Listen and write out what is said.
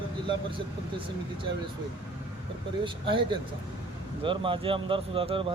जिल्हा परिषद पंचायत समितीच्या वेळेस होईल, तर प्रवेश आहे त्यांचा. जर माजी आमदार सुधाकर.